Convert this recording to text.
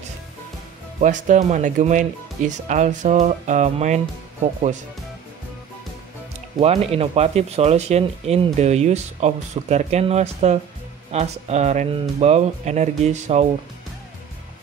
Waste management is also a main focus. One innovative solution is the use of sugarcane waste as a renewable energy source.